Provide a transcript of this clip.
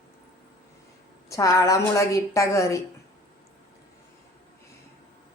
ചാള മുളകിട്ട കറി.